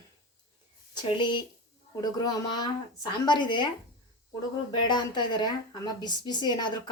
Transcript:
ಚಳಿ, ಹುಡುಗರು ಅಮ್ಮ ಸಾಂಬಾರಿದೆ, ಹುಡುಗರು ಬೇಡ ಅಂತ ಇದ್ದಾರೆ. ಅಮ್ಮ ಬಿಸಿ ಬಿಸಿ ಏನಾದರೂ.